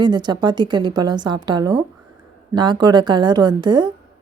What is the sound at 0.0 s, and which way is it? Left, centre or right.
A woman's voice, centre.